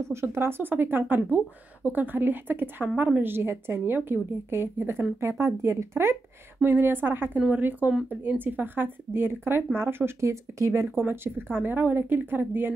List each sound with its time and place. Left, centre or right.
0.0 s a woman's voice: right
6.6 s a woman's voice: right
11.1 s a woman's voice: right